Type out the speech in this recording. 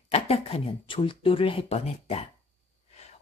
까딱하면 졸도를 할 뻔했다.